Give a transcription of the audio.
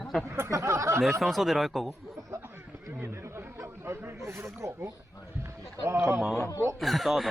내 평소대로 할 거고. 잠깐만. 좀 이따 하자.